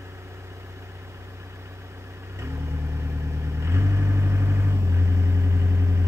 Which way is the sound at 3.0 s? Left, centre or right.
Right.